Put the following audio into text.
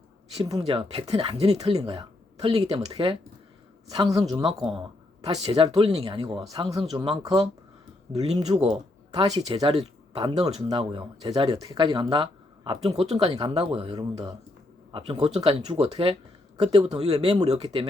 신풍제약 패턴이 완전히 틀린 거야. 틀리기 때문에 어떻게? 상승 준 만큼 다시 제자리 돌리는 게 아니고 상승 준 만큼 눌림 주고 다시 제자리 반등을 준다고요. 제자리 어떻게까지 간다? 앞전 고점까지 간다고요, 여러분들. 앞전 고점까지 주고 어떻게? 그때부터 위에 매물이 없기 때문에.